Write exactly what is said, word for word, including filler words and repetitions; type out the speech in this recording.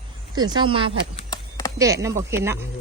ตื่นเช้ามาผัดแดดนะบอกเคนนะ